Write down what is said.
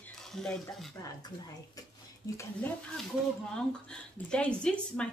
leather bag. Like, you can never go wrong. There is this my